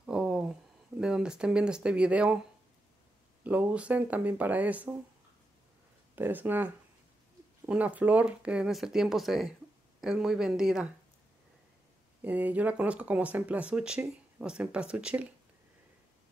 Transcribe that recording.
O de donde estén viendo este video lo usen también para eso. Pero es una flor que en ese tiempo es muy vendida. Yo la conozco como cempasúchil o cempasúchil.